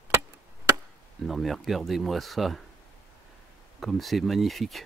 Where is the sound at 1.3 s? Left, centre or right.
Centre.